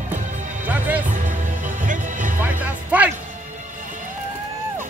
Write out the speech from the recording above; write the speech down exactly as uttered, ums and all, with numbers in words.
Judges, fighters, fight!